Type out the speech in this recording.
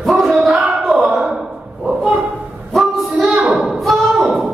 Vamos jantar? Bora. Opa! Vamos no cinema? Vamos!